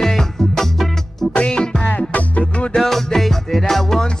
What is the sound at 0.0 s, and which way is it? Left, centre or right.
Music, centre.